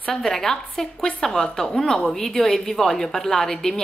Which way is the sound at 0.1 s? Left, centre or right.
Centre.